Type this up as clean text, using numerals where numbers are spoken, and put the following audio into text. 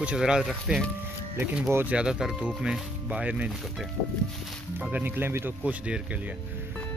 कुछ हज़रात रखते हैं, लेकिन वो ज़्यादातर धूप में बाहर नहीं निकलते, अगर निकलें भी तो कुछ देर के लिए।